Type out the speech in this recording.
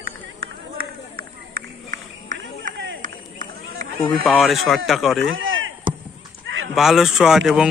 খুবই পাওয়ারে শটটা করে, ভালো শট এবং।